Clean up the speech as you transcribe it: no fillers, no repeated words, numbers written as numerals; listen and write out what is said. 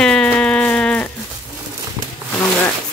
Kalau nggak.